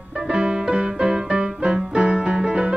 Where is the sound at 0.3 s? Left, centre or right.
Centre.